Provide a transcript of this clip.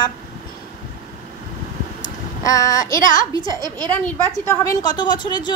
এরা নির্বাচিত হবেন কত বছরের জন্য?